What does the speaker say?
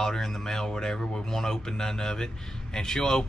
In the mail or whatever. We won't open none of it, and she'll open.